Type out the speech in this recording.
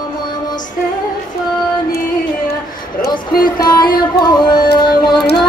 Мамо Стефанія, розквітає поле вона.